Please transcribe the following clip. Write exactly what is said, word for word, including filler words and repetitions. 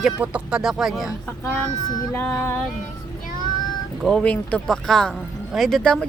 Putok kada ko niya. Pakang, Silag. Going to Pakang. Ay, dada mo.